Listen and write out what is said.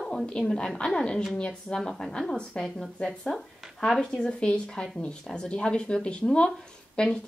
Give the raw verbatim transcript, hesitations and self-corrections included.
und ihn mit einem anderen Ingenieur zusammen auf ein anderes Feld setze, habe ich diese Fähigkeit nicht. Also die habe ich wirklich nur, wenn ich